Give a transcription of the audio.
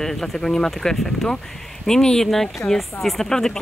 dlatego nie ma tego efektu. Niemniej jednak jest naprawdę